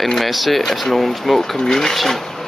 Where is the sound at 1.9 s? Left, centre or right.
Centre.